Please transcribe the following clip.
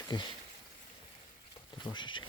Потрошечки.